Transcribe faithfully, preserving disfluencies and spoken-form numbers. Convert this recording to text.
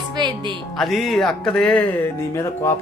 పోయిద్ది. అది అక్కదే నీ మీద కోపం.